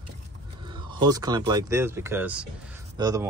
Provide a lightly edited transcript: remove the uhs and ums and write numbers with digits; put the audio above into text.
Hose clamp like this because the other one.